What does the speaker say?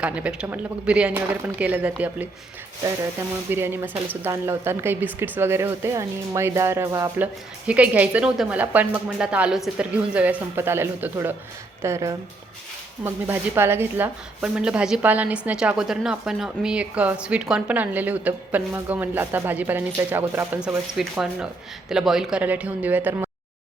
खाण्यापेक्षा म्हटलं मग बिर्याणी वगैरे पण केल्या जाते आपली. तर त्यामुळे बिर्याणी मसालासुद्धा आणला होता आणि काही बिस्किट्स वगैरे होते आणि मैदा, रवा आपलं हे काही घ्यायचं नव्हतं मला, पण मग म्हटलं आता आलोच आहे तर घेऊन जाऊया, संपत आलेलं होतं थोडं. तर मग मी भाजीपाला घेतला, पण म्हटलं भाजीपाला निसण्याच्या अगोदर ना आपण, मी एक स्वीट कॉर्न पण आणलेले होतं, पण मग म्हटलं आता भाजीपाला निसायच्या अगोदर आपण सगळं स्वीट कॉर्न त्याला बॉईल करायला ठेवून देऊया. तर मग.